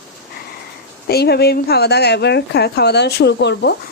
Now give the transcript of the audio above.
তো এইভাবে আমি খাওয়া দাওয়া এবার খাওয়া দাওয়া শুরু করব।